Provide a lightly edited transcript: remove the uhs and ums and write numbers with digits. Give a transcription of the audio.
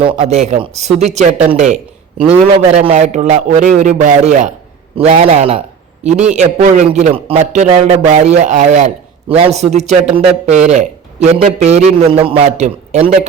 അദ്ദേഹം. സുധിച്ചേട്ടന്റെ നിയമപരമായിട്ടുള്ള ഒരേ ഒരു ഭാര്യ ഞാനാണ്. ഇനി എപ്പോഴെങ്കിലും മറ്റൊരാളുടെ ഭാര്യ ആയാൽ ഞാൻ സുധിച്ചേട്ടന്റെ പേര് എന്റെ പേരിൽ നിന്നും മാറ്റും. എന്റെ.